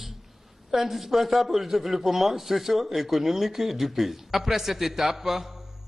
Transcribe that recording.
Indispensable au développement socio-économique du pays. Après cette étape,